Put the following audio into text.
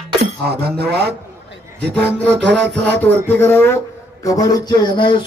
हा, धन्यवाद. जितेंद्र थोरात सर, हात वरती करावं. कबड्डीचे NIS.